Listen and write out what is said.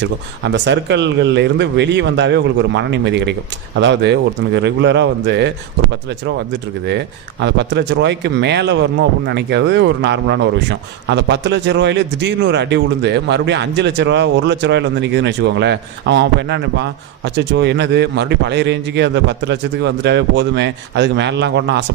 இருக்கும். அந்த சர்க்கிள்களில் இருந்து வெளியே வந்தாவே உங்களுக்கு ஒரு மன நிம்மதி கிடைக்கும். அதாவது ஒருத்தனுக்கு ரெகுலராக வந்து ஒரு 10 லட்ச ரூபா வந்துட்டு இருக்குது. அந்த 10 லட்ச ரூபாய்க்கு மேலே வரணும் அப்படின்னு நினைக்கிறது ஒரு நார்மலான ஒரு விஷயம். அந்த 10 லட்ச ரூபாயிலே திடீர்னு ஒரு அடி விழுந்து மறுபடியும் 5 லட்ச ரூபா 1 லட்ச ரூபாயில வந்து நிற்குதுன்னு வச்சுக்கோங்களேன். அவன் அப்போ என்ன நினைப்பான்? அச்சோ என்னது மறுபடியும் பழைய ரேஞ்சுக்கு அந்த 10 லட்சத்துக்கு வந்துட்டாவே போதுமே, அதுக்கு மேலெலாம் கூட நான் ஆசை.